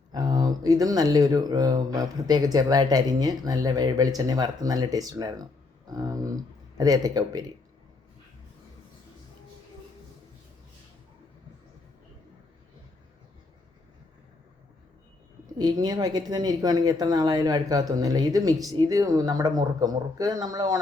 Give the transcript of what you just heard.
ഇതും നല്ലൊരു പ്രത്യേക ചെറുതായിട്ട് അരിഞ്ഞ് നല്ല വെളിച്ചെണ്ണ വറുത്ത് നല്ല ടേസ്റ്റ് ഉണ്ടായിരുന്നു. അത് ഏത്തയ്ക്ക ഉപ്പേരി. ഇങ്ങനെ പാക്കറ്റ് തന്നെ ഇരിക്കുവാണെങ്കിൽ എത്ര നാളായാലും അഴുക്കാകത്തൊന്നുമില്ല. ഇത് നമ്മുടെ മുറുക്ക് നമ്മൾ.